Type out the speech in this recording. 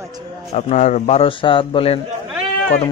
আপনার বারাসাত বলেন, কদম।